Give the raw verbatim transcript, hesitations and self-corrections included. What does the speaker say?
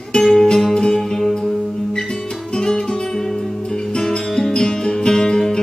(no speech)